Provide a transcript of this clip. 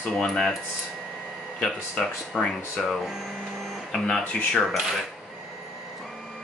The one that's got the stuck spring, so I'm not too sure about it.